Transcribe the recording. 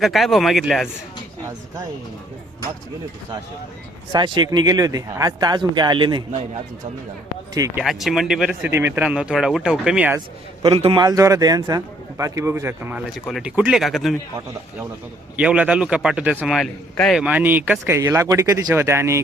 काय भाव मागितले आज? आज काय, मागचे गेले होते 600. 601नी गेले होते. आज तर अजून काय आले नाही? नाही, अजून चालू नाही झालं. ठीक आहे. आजची मंडी परिस्थिती मित्रांनो, थोडा उठाव कमी आहे आज, परंतु माल जोरात आहे यांचा. बाकी बघू शकता मालाची क्वालिटी. कुठले काका तुम्ही? पाटोदा, येवला तालुका. येवला तालुका, पाटोद्याचा माल आहे. काय आणि कसं काय लागवडी कधीच्या होत्या आणि?